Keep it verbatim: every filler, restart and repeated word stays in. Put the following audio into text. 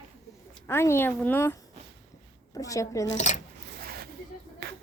А ні, воно причеплене.